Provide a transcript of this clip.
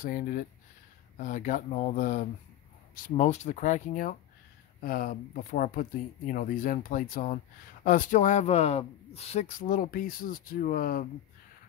Sanded it, gotten all the most of the cracking out before I put the, you know, these end plates on. Still have 6 little pieces to